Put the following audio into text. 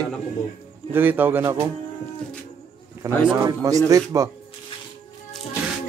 Anak ko bo. Diyan tawagan ako. Kanang mas strip ba?